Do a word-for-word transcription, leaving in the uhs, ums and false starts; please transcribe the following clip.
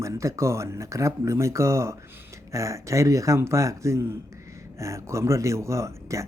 มือนแต่ก่อนนะครับ หรือไม่ก็ ใช้เรือข้ามฟากซึ่ง ความรวดเร็วก็จะ